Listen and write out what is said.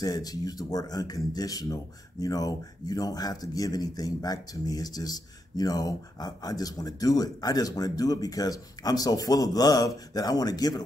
Said she used the word unconditional. You know, you don't have to give anything back to me. It's just, you know, I just want to do it. I just want to do it because I'm so full of love that I want to give it.